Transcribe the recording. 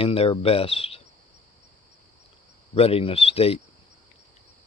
In their best readiness state.